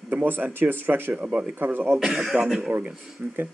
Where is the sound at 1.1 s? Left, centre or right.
Right.